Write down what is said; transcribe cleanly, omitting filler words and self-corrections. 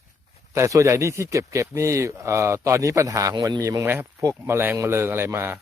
แต่ส่วนใหญ่นี่ที่เก็บนี่ตอนนี้ปัญหาของมันมีมั้งไหมพวกแมลงแมลงอะไรมา